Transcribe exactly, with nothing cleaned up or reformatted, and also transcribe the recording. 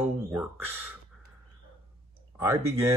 Works. I began.